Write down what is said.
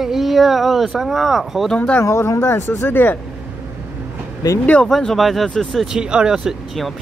1月23号，猴硐站14:06，所拍车是47264，经由。